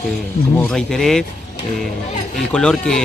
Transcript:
Como reiteré, el color que